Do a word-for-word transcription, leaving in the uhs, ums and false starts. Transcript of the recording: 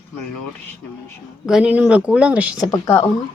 Malnourished naman siya. Gani no, murag kulang ra siya sa pagkaon, no?